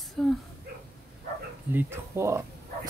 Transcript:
Les trois.